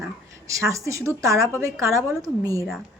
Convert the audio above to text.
শাস্তি শুধু তারা পাবে, কারা বলো তো? মেয়েরা।